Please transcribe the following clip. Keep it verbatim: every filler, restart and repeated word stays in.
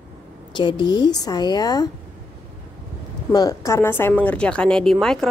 Jadi saya karena saya mengerjakannya di Microsoft.